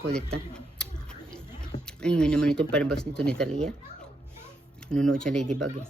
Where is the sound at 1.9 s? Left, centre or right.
Centre.